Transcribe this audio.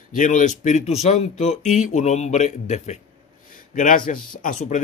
Lleno de Espíritu Santo y un hombre de fe. Gracias a su predicación.